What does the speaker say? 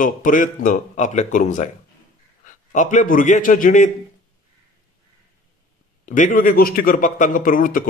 प्रयत्न आपल्याक करूंक जाय. आपल्या भुरग्याच्या जिणेंत वेगवेगळ्यो गोश्टी करपाक तांकां प्रवृत्त.